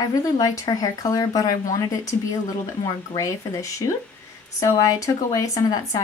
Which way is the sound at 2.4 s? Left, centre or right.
Left.